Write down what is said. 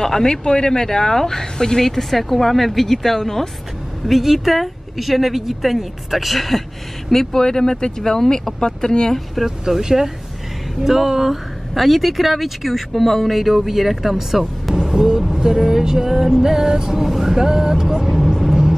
No a my pojedeme dál. Podívejte se, jakou máme viditelnost. Vidíte, že nevidíte nic, takže my pojedeme teď velmi opatrně, protože to ani ty kravičky už pomalu nejdou vidět, jak tam jsou. Utržené sluchátko.